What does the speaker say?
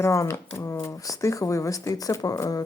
Іран встиг вивести, і це